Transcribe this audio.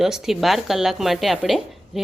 10થી 12 કલાક માટે આપણે.